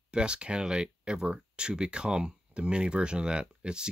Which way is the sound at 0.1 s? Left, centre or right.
Right.